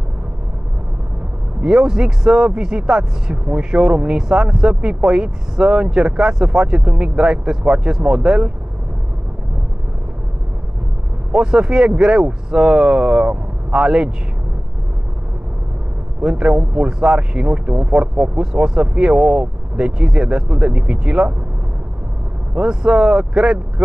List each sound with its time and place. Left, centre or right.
1.6 s speech: centre
11.3 s speech: centre
16.2 s speech: centre
22.5 s speech: centre